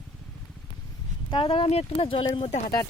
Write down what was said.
তাড়াতাড়ি আমি একটু না জলের মধ্যে হাঁটাহাঁটি।